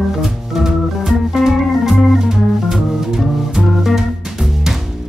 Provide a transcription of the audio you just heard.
(no speech)